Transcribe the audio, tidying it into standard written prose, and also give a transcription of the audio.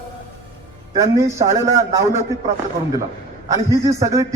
त्यांनी शाळेला नावलौकिक प्राप्त करून दिला आणि ही जी सगळी.